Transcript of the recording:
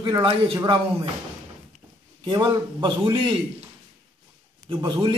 की लड़ाई है छिबरामऊ में। केवल वसूली, जो वसूली।